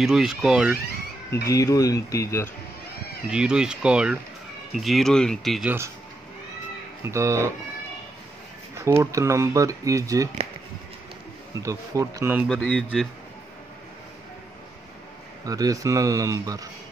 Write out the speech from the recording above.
Zero is called zero integer. Zero is called zero integer. The fourth number is rational number.